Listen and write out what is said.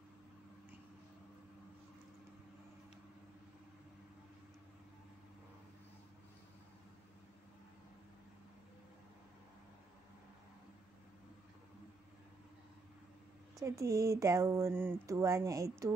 Jadi daun tuanya itu